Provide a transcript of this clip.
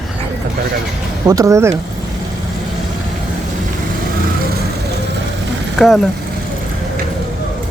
उतरता येते का? काय आलं?